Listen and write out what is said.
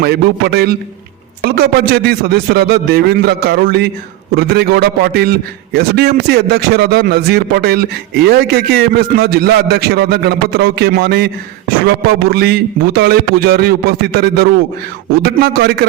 ಮಹಬೂಬ್ ಪಟೇಲ್, ತಾಲೂಕಾ ಪಂಚಾಯತಿ ಸದಸ್ಯರಾದ ದೇವೇಂದ್ರ ಕಾರುಳ್ಳಿ, ರುದ್ರೇಗೌಡ ಪಾಟೀಲ್, ಎಸ್ಡಿಎಂಸಿ ಅಧ್ಯಕ್ಷರಾದ ನಜೀರ್ ಪಟೇಲ್, ಎಐಕೆಕೆಎಂಎಸ್ನ ಜಿಲ್ಲಾ ಅಧ್ಯಕ್ಷರಾದ ಗಣಪತರಾವ್ ಕೆ ಮಾನೆ, ಶಿವಪ್ಪ ಬುರ್ಲಿ, ಭೂತಾಳೆ ಪೂಜಾರಿ ಉಪಸ್ಥಿತರಿದ್ದರು. ಉದ್ಘಾಟನಾ ಕಾರ್ಯಕ್ರಮ.